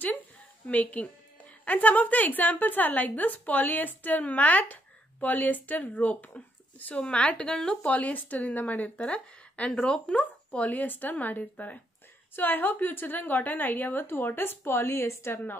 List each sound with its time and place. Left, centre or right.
0.7 s a woman's voice: left